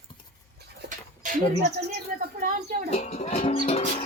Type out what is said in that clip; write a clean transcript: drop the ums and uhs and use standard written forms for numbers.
निर्म्याचा पुढं आण तेवढं.